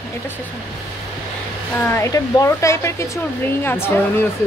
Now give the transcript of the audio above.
এটা শেষ। এটা বড় টাইপের কিছু রিং আছে।